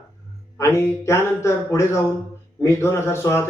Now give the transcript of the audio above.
आणि त्यानंतर पुढे जाऊन मी 2016.